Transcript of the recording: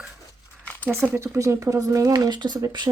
Ja sobie to później porozmieniam, jeszcze sobie.